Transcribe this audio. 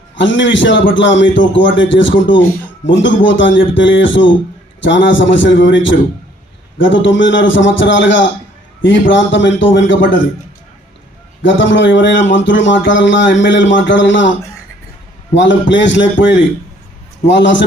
అన్ని విషయాల పట్ల మీతో కోఆర్డినేట్ చేసుకుంటూ ముందుకు పోతా అని చెప్పి తెలియజేస్తూ చాలా సమస్యలు వివరించారు. గత 9.5 సంవత్సరాలుగా ఈ ప్రాంతం ఎంతో వెనుకబడ్డది. గతంలో ఎవరైనా మంత్రులు మాట్లాడాలన్నా, ఎమ్మెల్యేలు మాట్లాడాలన్నా వాళ్ళకు ప్లేస్ లేకపోయేది. వాళ్ళ.